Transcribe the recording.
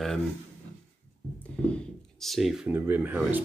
You can see from the rim how it's